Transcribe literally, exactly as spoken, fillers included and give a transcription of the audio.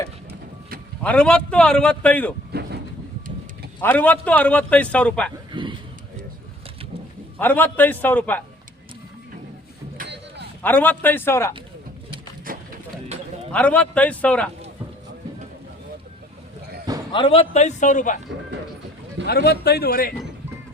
ಅರವತ್ತು ಅರವತ್ತೈದು, ಅರವತ್ತು ಅರವತ್ತೈದು ಸಾವಿರ ರೂಪಾಯಿ, ಅರವತ್ತೈದು ಸಾವಿರ ರೂಪಾಯಿ, ಅರವತ್ತೈದು ಸಾವಿರ, ಅರವತ್ತೈದು ಸಾವಿರ, ಅರವತ್ತೈದು ಸಾವಿರ ರೂಪಾಯಿ, ಅರವತ್ತೈದುವರೆ.